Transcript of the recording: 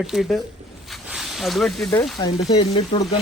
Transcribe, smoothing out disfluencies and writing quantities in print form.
അത് വെട്ടിയിട്ട് അതിന്റെ സൈഡിൽ ഇട്ട് കൊടുക്കുക.